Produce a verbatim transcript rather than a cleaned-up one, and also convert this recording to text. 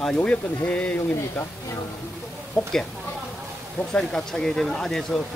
아, 요게 건 해용입니까? 아, 혹게. 독살이 꽉 차게 되면 안에서.